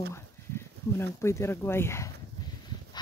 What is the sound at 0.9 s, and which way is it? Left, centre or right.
Speech, centre.